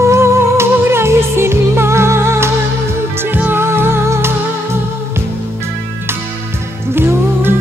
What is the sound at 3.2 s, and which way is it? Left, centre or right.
Music, right.